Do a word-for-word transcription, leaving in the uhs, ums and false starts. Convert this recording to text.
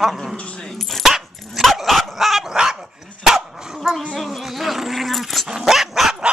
I get what you're saying, but.